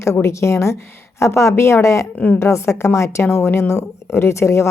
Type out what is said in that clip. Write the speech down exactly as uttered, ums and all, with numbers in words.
ഒക്കെ കുടിക്കുകയാണ്. അപ്പോൾ അബി അവിടെ ഡ്രസ്സൊക്കെ മാറ്റുകയാണ്. ഓനൊന്ന് ഒരു ചെറിയ.